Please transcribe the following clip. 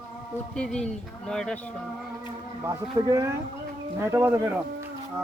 প্রতিদিন 9টার সময়। বাসার থেকে 9টা বাজে বের হন।